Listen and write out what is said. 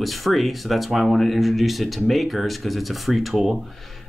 Was free, so that's why I wanted to introduce it to makers, because it's a free tool.